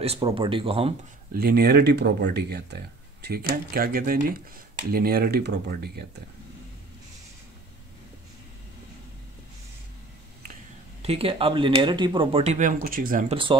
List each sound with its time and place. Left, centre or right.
0.0 s speech: right
1.3 s speech: right
10.5 s speech: right